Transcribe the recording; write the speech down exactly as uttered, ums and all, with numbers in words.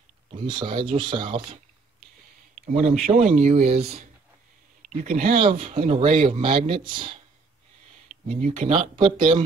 Blue sides are south. And what I'm showing you is you can have an array of magnets. I mean, you cannot put them.